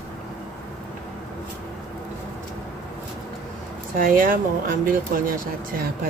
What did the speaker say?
Saya mau ambil kolnya saja.